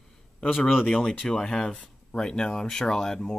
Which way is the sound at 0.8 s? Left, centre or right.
Left.